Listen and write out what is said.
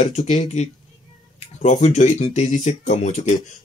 चुके हैं कि प्रॉफिट जो है इतनी तेजी से कम हो चुके हैं।